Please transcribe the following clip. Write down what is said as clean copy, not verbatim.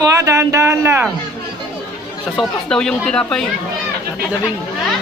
Dahan-dahan lang. Sa sopas daw yung tinapay. Ate Dabing.